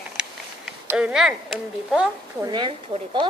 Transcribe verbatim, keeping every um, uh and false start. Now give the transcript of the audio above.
은은 은비고, 보는 보리고.